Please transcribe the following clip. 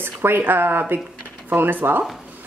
It's quite a big phone as well.